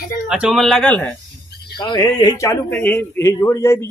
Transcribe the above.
अच्छा, उमन लगल है। का है, यही चालू कर, यही जोड़ जाए।